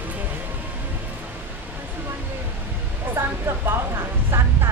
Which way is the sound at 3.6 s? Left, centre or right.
Right.